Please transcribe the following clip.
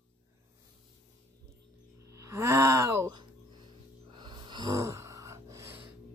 How?